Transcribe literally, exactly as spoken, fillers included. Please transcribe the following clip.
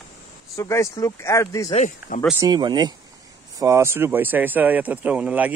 So guys, look at this है। हाम्रो सिमी भन्ने सुरु भइसकेको छ यतातिर हुन लागि।